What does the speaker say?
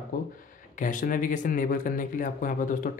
आपको gesture navigation enable करने के लिए आपको यहाँ पर दोस्तों।